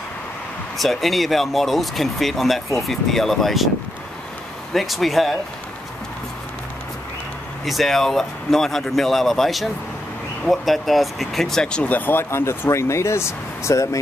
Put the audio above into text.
So any of our models can fit on that 450 elevation. Next we have is our 900mm elevation. What that does, it keeps actually the height under 3 meters, so that means